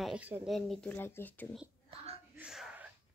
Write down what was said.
And then you do like this to me.